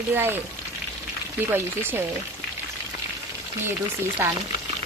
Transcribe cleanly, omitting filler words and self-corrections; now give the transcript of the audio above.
รื่อยๆ ดีกว่าอยู่เฉยๆ นี่ดูสีสัน